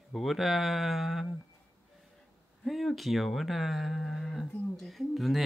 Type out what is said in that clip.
귀여워라. 아유, 귀여워라. 눈에.